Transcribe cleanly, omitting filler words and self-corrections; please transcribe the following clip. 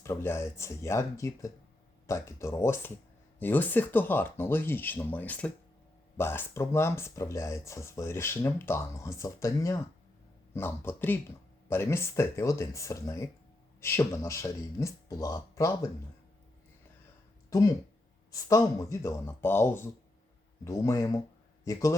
Справляються як діти, так і дорослі. І усі, хто гарно логічно мислить, без проблем справляється з вирішенням даного завдання. Нам потрібно перемістити один сірник, щоб наша рівність була правильною. Тому ставимо відео на паузу, думаємо, і коли